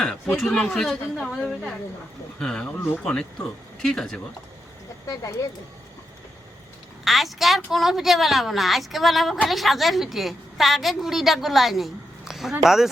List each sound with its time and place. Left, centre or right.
0.0 s a woman's voice: centre
5.0 s speech: left
7.0 s a woman's voice: centre